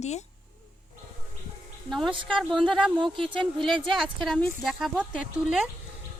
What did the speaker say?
দিয়ে। নমস্কার বন্ধুরা, মৌ কিচেন ভিলেজে আজকের আমি দেখাবো তেঁতুলের।